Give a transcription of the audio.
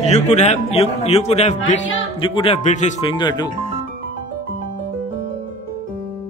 You could have bit his finger too.